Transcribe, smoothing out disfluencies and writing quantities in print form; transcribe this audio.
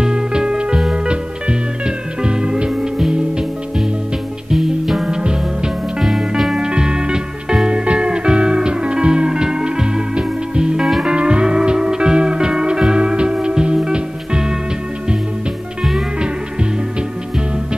(no speech)